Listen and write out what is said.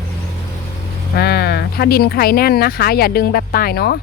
ถ้าดินใครแน่นนะคะ อย่าดึงแบบตายเนาะ